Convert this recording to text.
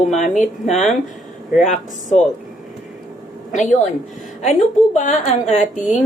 Gumamit ng rock salt. Ngayon, ano po ba ang ating